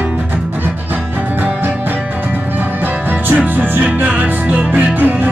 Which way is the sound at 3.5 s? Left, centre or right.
Right.